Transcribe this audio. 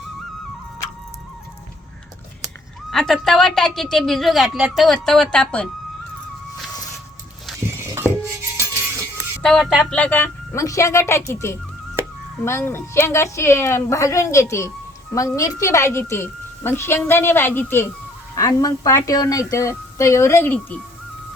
आता तवा टाकी ते भिजू घातल्या तवा तवा तापन. तवा तापला का मग शेंगा टाकीते, मग शेंगा भाजून घेते, मग मिरची भाजीते, मग शेंगदाणे भाजीते आणि मग पाट्यावर नाही तर तयो रगडीते.